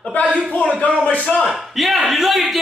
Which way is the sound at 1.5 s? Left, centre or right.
Centre.